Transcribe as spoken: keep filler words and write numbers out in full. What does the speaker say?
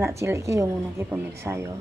Anak cilik ki yo ngono ki, pemirsa, yo.